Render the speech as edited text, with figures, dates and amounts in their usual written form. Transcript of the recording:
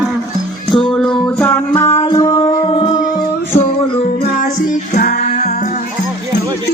Sulu sammalu, sulu masika.